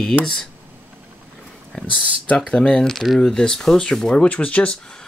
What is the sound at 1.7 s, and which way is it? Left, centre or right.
Speech, centre.